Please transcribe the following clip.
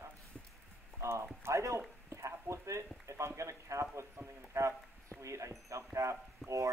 I don't cap with it. If I'm going to cap with something in the cap suite, I use dumpcap, or